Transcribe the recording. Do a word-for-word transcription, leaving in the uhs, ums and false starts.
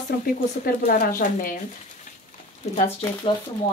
Un pic cu superbul aranjament. Uitați ce flori frumoase.